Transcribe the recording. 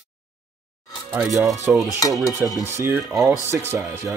All right, y'all, so the short ribs have been seared, all six sides, y'all.